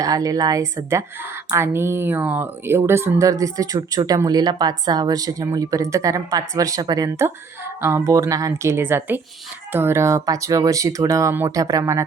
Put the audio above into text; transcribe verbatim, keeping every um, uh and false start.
आलेला आहे सध्या. आणि एवढं सुंदर दिसते छोट छोट्या मुलीला, पाच सहा वर्षाच्या मुलीपर्यंत, कारण पाच वर्षापर्यंत बोरन्हाण केले जाते. तर पाचव्या वर्षी थोडं मोठ्या प्रमाणात.